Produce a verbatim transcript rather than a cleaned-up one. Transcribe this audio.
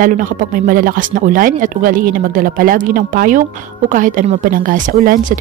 Lalo na kapag may malalakas na ulan at ugaliin na magdala palagi ng payong o kahit anumang panangga sa ulan sa.